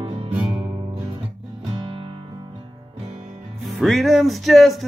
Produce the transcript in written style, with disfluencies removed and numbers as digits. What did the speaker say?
Freedom's just